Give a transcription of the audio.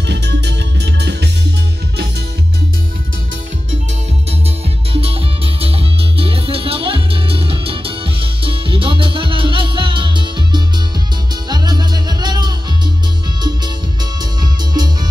Y ese sabor. ¿Y dónde está la raza? La raza de Guerrero.